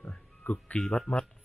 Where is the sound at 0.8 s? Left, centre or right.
Centre.